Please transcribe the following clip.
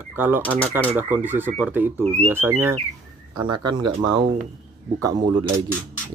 Kalau anakan udah kondisi seperti itu, biasanya anakan nggak mau buka mulut lagi.